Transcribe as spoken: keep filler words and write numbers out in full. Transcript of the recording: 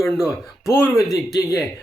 ಪೂರ್ವ ದಿಕ್ಕಿಗೆ.